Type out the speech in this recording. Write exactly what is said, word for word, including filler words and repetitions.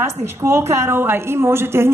Krásnych škôlkárov, aj im môžete hneď.